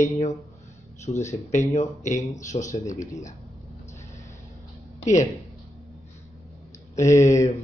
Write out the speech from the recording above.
Su desempeño en sostenibilidad. Bien.